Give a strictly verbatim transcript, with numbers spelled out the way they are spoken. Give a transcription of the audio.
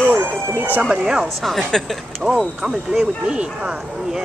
Oh, you get to meet somebody else, huh? Oh, come and play with me, huh? Yeah.